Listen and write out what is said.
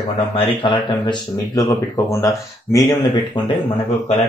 మరీ colour temperature మిడ్లోగా పెట్టుకోకుండా మీడియంలో పెట్టుకుంటే మనకు కలర్.